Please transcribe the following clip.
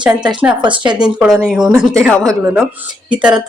ಅಂದ ತಕ್ಷಣ ಫಸ್ಟ್ ಎದ್ದು ನಿಂತ್ಕೊಳ್ಳೋನೆ ಇವನಂತೆ ಯಾವಾಗ್ಲೂ ಈ ತರ.